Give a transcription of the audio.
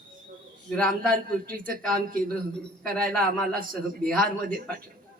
ग्रामदान कुटीचं काम केलं करायला आम्हाला बिहारमध्ये पाठवलं.